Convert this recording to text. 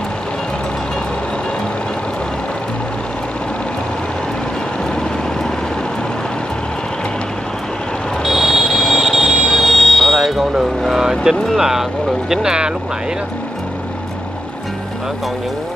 Ở đây con đường chính là con đường 9A lúc nãy đó. Còn những